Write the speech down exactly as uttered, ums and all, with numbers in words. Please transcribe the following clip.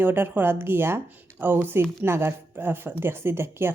Order করাত গিয়া ও seed নাগার দেখছি, দেখিয়া।